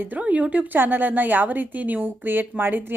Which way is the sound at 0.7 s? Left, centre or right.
Right.